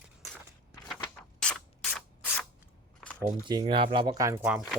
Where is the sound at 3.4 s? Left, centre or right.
Centre.